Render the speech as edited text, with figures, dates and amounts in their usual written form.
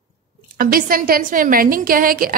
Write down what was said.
अब इस सेंटेंस में मेंडिंग क्या है कि?